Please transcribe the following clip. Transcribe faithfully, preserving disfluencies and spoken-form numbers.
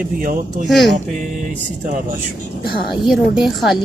भी आओ तो यहाँ पे इसी तरह रश होता है। हाँ, ये रोडें खाली।